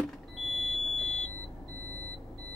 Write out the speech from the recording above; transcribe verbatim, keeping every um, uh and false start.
(no speech)